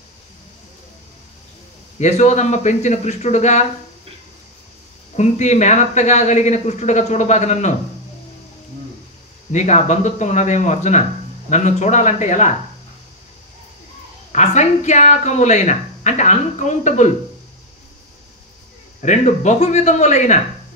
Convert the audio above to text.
యశోదమ్మ పెంచిన కృష్ణుడుగా, కుంతి మేనత్తగా కలిగిన కృష్ణుడుగా చూడబాక నన్ను. నీకు ఆ బంధుత్వం ఉన్నదేమో అర్జున, నన్ను చూడాలంటే ఎలా? అసంఖ్యాకములైన అంటే అన్కౌంటబుల్, రెండు బహువిధములైన.